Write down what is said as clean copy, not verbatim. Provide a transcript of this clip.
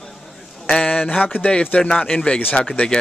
And how could they, if they're not in Vegas, how could they get